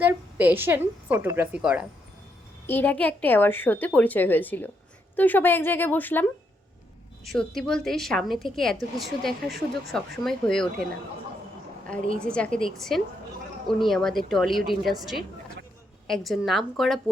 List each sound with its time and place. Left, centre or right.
0.0 s a woman's voice: centre
2.6 s a woman's voice: centre
7.3 s a woman's voice: centre
12.2 s a woman's voice: centre